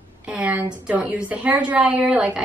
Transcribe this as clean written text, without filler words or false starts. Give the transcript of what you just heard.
And don't use the hair dryer like I